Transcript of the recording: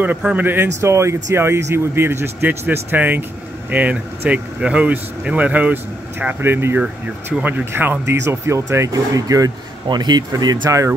Doing a permanent install, you can see how easy it would be to just ditch this tank and take the hose, inlet hose, and tap it into your 200-gallon diesel fuel tank. You'll be good on heat for the entire